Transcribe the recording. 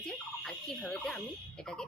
আর কীভাবে আমি এটাকে।